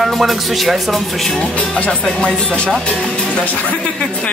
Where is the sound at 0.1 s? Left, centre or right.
Centre.